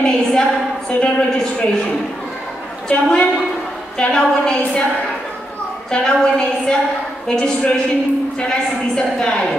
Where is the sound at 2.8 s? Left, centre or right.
Left.